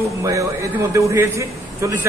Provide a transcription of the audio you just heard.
ইতিমধ্যে উঠিয়েছি 40।